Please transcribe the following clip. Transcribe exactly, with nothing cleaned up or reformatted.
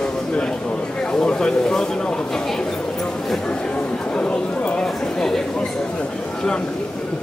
Und seine Frau sind auch dabei. Schlank.